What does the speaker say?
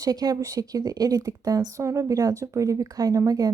Şeker bu şekilde eridikten sonra birazcık böyle bir kaynama gelmesi.